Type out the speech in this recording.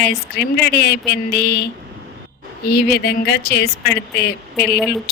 Ice cream ready అయిపోయింది. ఈ విధంగా చేసి పెడితే పిల్లలు.